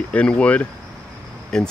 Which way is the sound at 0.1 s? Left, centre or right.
Centre.